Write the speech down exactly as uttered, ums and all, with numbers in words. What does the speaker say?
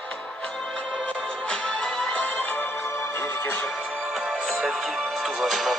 Bir gece sevgi duvarına.